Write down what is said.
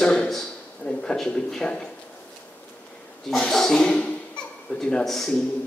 Servants, and then cut you a big check. Do you see, but do not see?